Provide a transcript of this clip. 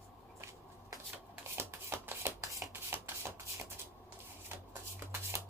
(no speech)